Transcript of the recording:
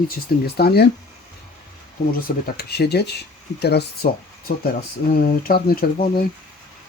Nic się z tym nie stanie. To może sobie tak siedzieć. I teraz co? Co teraz? Czarny, czerwony.